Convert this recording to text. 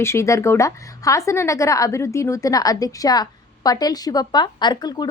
ಶ್ರೀಧರ್ ಗೌಡ, ಹಾಸನ ನಗರ ಅಭಿವೃದ್ಧಿ ನೂತನ ಅಧ್ಯಕ್ಷ ಪಟೇಲ್ ಶಿವಪ್ಪ, ಅರಕಲಗೂಡು.